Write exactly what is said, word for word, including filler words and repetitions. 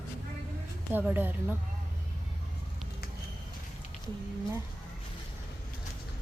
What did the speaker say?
അവിടെ ഒരെണ്ണം. പിന്നെ.